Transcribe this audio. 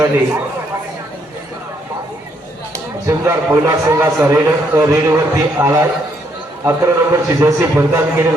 आणि झुंजार पहिला संघाचा रेडवरती आलाय. 11 नंबरची जर्सी परिधान केलेला.